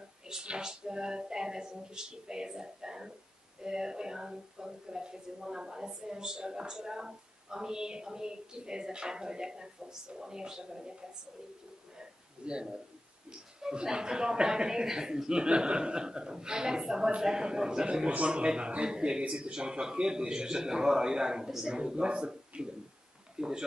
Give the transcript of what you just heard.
És most tervezünk is kifejezetten olyan, pont a következő hónapban lesz olyan sörvacsora, ami kifejezetten hölgyeknek fog szólni, és a hölgyeket szólítjuk meg. Nem tudom, majd még. Majd megszavazzák a Most van egy kiegészítésem, hogyha a kérdés esetleg arra irányul, hogy mondjuk a kérdés.